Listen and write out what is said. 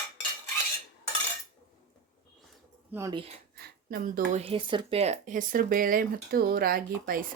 ನೋಡಿ, ನಮ್ಮದು ಹೆಸರು ಬೇಳೆ ಮತ್ತು ರಾಗಿ ಪಾಯಸ.